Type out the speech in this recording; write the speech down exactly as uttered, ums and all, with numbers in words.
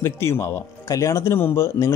വ്യക്തിയുമാവാം. കല്യാണത്തിന് മുമ്പ് നിങ്ങൾ